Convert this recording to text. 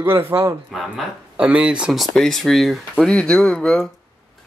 Look what I found. Mama? I made some space for you. What are you doing, bro?